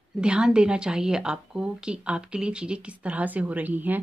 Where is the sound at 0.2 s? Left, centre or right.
Centre.